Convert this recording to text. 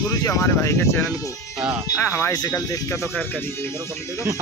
गुरुजी हमारे भाई के चैनल को। हाँ। हमारी शक्ल देख के तो खैर कर ही देख करो कम से कम।